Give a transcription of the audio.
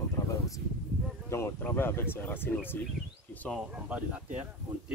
On travaille aussi. Donc on travaille avec ces racines aussi qui sont en bas de la terre. On